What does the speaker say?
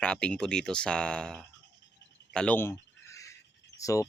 Cropping po dito sa talong. So